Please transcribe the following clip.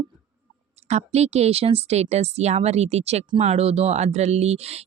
Application status ಯಾವ ರೀತಿ check ಮಾಡೋದು, ಅದರಲ್ಲಿ.